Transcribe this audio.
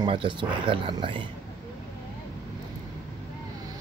มาจะสวยขนาดไหน